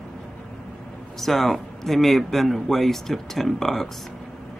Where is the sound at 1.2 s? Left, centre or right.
Centre.